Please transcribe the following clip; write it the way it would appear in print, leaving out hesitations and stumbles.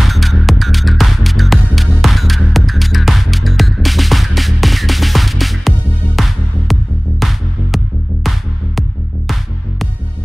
(no speech)